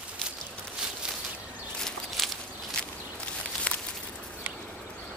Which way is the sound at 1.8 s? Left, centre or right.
Centre.